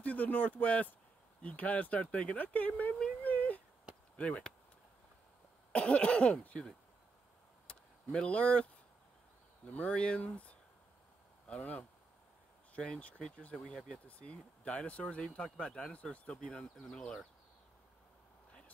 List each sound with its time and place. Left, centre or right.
0.0 s speech: left
5.7 s speech: left
7.6 s a sound: left
9.7 s speech: left
16.3 s speech: centre